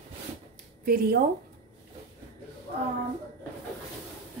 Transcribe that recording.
video.